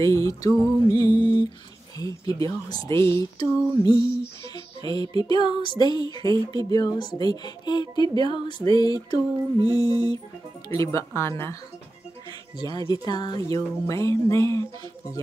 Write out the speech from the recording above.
To me. Happy birthday to me. Happy birthday, happy birthday, happy birthday to me. Либо Анна. Я вітаю мене.